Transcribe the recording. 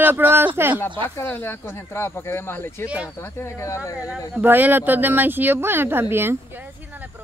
¿Lo ha probado usted? Las vacas le dan concentrado para que dé más lechita, entonces tiene que darle. Vaya, el atol de maicillo es bueno también. Yo ese sí no le probé.